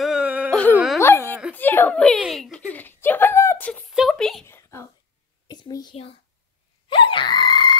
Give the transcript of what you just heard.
What are you doing? You're allowed to stop me. Oh, it's me here. Hello!